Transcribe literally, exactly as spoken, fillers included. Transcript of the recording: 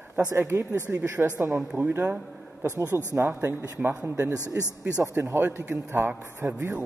Das Ergebnis, liebe Schwestern und Brüder, das muss uns nachdenklich machen, denn es ist bis auf den heutigen Tag Verwirrung.